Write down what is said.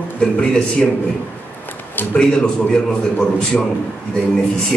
Del PRI de siempre, el PRI de los gobiernos de corrupción y de ineficiencia.